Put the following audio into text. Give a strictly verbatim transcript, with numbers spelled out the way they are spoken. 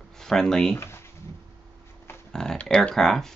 friendly uh, aircraft.